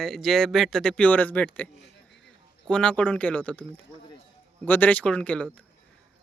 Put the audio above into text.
जे भेटतं ते प्युअरच भेटते. कोणाकडून केलं होतं तुम्ही? गोदरेजकडून केलं होतं.